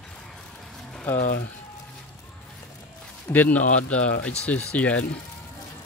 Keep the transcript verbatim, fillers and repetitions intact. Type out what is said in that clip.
Uh, did not uh, exist yet.